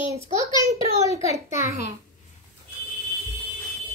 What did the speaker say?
को कंट्रोल करता है।